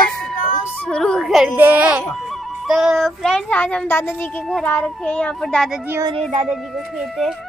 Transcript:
शुरू कर दे। तो फ्रेंड्स आज हम दादाजी के घर आ रखे हैं। यहाँ पर दादाजी और ये दादाजी का खेत है।